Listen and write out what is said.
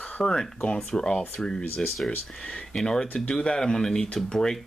Current going through all three resistors. In order to do that, I'm going to need to break